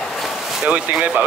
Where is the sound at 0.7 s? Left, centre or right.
Right.